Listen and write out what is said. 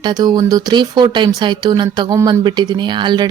ಅದು ಒಂದು 3-4 ಟೈಮ್ಸ್ ಆಯಿತು, ನಾನು ತೊಗೊಂಬಂದ್ಬಿಟ್ಟಿದ್ದೀನಿ ಆಲ್ರೆಡಿ.